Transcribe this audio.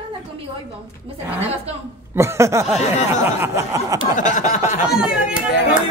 Anda conmigo hoy, vos. Me servís de bastón.